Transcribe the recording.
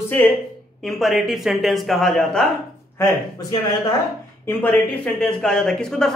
उसे imperative sentence कहा जाता है। उसे क्या कहा जाता है? इंपरेटिव सेंटेंस कहा जाता है। किसको दर्शा